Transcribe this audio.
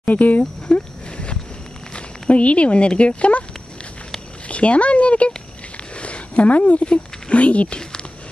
Little girl. Hmm? What are you doing, little girl? Come on. Come on, little girl. Come on, little girl. What are you doing?